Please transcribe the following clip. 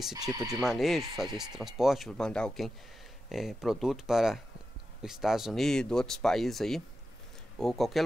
Esse tipo de manejo, fazer esse transporte, mandar alguém produto para os Estados Unidos, outros países aí, ou qualquer.